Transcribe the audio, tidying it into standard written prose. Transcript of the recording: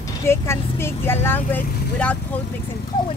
They can speak their language without code mixing. Come with